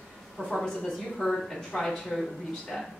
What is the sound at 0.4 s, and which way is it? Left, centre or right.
A woman's voice, centre.